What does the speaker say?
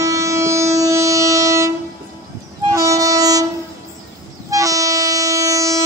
(no speech)